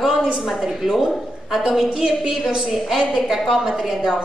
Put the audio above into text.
Αγώνισμα τριπλούν, ατομική επίδοση 11,38.